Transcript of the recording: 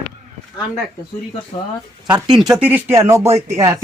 আন্ডা একটা চুরি করছ। স্যার, 330 টাকা 90।